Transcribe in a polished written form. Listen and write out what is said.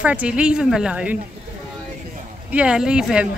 Freddie, leave him alone. Yeah, leave him.